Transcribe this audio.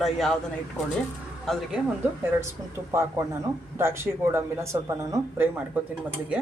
ಯಾವುದನ್ನು ಇಟ್ಕೊಳ್ಳಿ. ಅದ್ರಿಗೆ ಒಂದು 2 ಸ್ಪೂನ್ ತುಪ್ಪ ಹಾಕ್ಕೊಂಡು ನಾನು ದ್ರಾಕ್ಷಿ ಗೋಡಂಬಿನ ಸ್ವಲ್ಪ ನಾನು ಫ್ರೈ ಮಾಡ್ಕೊತೀನಿ ಮೊದಲಿಗೆ.